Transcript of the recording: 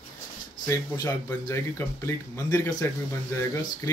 Same पोशाक बन जाएगी, कंप्लीट मंदिर का सेट भी बन जाएगा। स्क्रीन।